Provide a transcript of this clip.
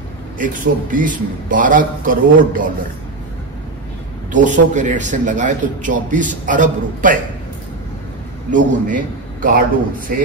120 12 crore dollar 200 के rate से लगाए तो 24 अरब रुपए लोगों ने कार्डों से।